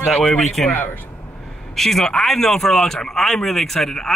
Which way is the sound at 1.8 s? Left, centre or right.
Centre.